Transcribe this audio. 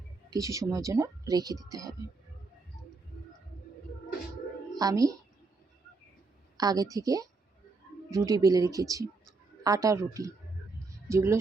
কিছু সময়ের জন্য রেখে দিতে হবে। আমি আগে থেকে রুটি বেলে রেখেছি, আটার রুটি, যেগুলো।